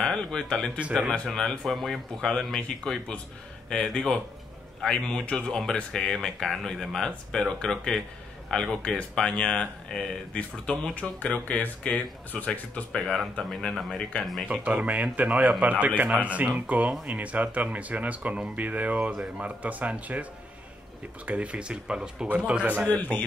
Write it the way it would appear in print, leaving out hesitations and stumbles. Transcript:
Güey, talento internacional fue muy empujado en México y pues, digo, hay muchos hombres G, Mecano y demás, pero creo que algo que España disfrutó mucho, creo que es que sus éxitos pegaran también en América, en México. Totalmente, ¿no? Y aparte Canal 5, ¿no? Iniciaba transmisiones con un video de Marta Sánchez y pues qué difícil para los pubertos de la época.